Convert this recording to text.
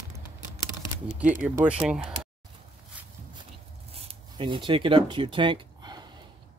You get your bushing and you take it up to your tank.